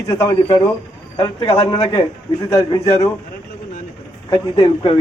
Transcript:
చేస్తామని చెప్పాడు. కరెక్ట్గా 6 నెలలకే విద్యుత్ ఛార్జ్ పెంచారు. ఇదే.